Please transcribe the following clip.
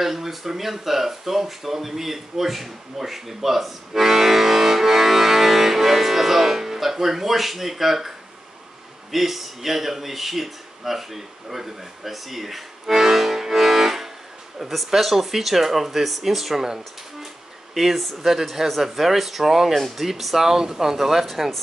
Инструмента в том, что он имеет очень мощный бас. Я бы сказал, такой мощный, как весь ядерный щит нашей Родины, России. The special feature of this instrument is that it has a very strong and deep sound on the left-hand.